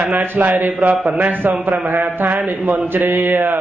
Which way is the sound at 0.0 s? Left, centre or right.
Right.